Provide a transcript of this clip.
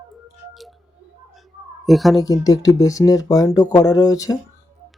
এখানে কিন্তু একটি বেসিনের পয়েন্টও করা রয়েছে।